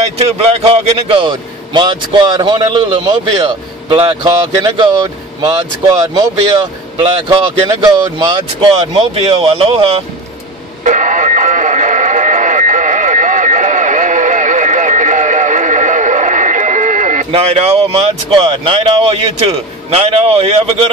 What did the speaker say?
Two Black Hawk in the gold. Mod Squad, Honolulu, Mobile. Black Hawk in the gold. Mod Squad, Mobile. Black Hawk in the gold. Mod Squad, Mobile. Aloha. Night Owl, Mod Squad. Night Owl, you too. Night Owl, you have a good